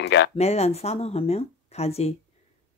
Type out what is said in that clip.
Melanzana 하면 가지.